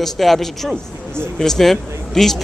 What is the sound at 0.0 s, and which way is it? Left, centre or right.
A man's voice, centre.